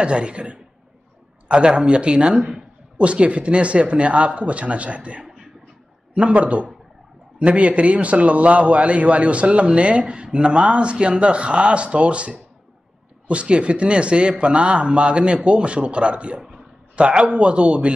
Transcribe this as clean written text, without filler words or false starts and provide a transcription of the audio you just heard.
जारी करें, अगर हम यकीनन उसके फितने से अपने आप को बचाना चाहते हैं। नंबर 2, नबी करीम सल्लल्लाहु अलैहि वसल्लम ने नमाज के अंदर ख़ास तौर से उसके फितने से पनाह मांगने को मशरू करार दिया। तअव्वज़ू।